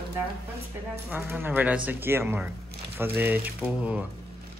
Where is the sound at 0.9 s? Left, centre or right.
Centre.